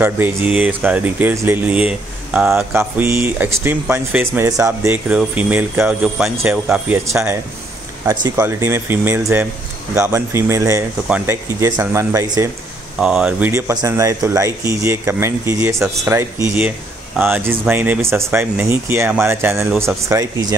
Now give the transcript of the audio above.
भेजिए, इसका डिटेल्स ले लीजिए। काफ़ी एक्सट्रीम पंच फेस में जैसा आप देख रहे हो, फीमेल का जो पंच है वो काफ़ी अच्छा है, अच्छी क्वालिटी में फीमेल्स है, गाबन फीमेल है। तो कांटेक्ट कीजिए सलमान भाई से। और वीडियो पसंद आए तो लाइक कीजिए, कमेंट कीजिए, सब्सक्राइब कीजिए। जिस भाई ने भी सब्सक्राइब नहीं किया है हमारा चैनल, वो सब्सक्राइब कीजिए।